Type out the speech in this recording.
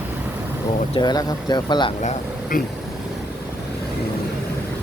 โอ้เจอแล้วครับ เจอฝรั่งแล้ว